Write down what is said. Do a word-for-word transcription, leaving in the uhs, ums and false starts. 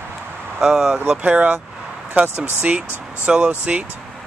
Uh, LePera custom seat, solo seat.